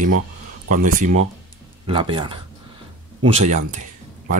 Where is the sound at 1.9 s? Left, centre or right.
Centre.